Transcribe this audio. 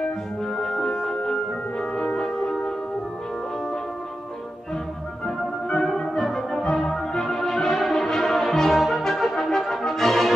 (no speech)